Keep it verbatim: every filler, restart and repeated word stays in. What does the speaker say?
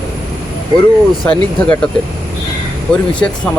ഒരു സന്നിഗ്ധ ഘട്ടത്തിൽ ഒരു വിഷയത്തെ.